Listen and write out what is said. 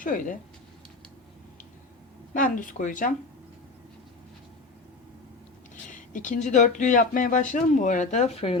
Şöyle. Ben düz koyacağım. İkinci dörtlüyü yapmaya başladım bu arada fırın.